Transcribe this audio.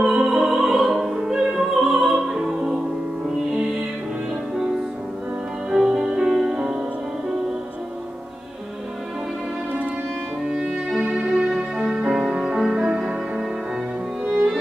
Люблю.